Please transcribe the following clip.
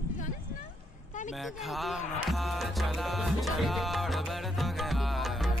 জানিস না? मैं खामखा चला चला और बढ़ता गया।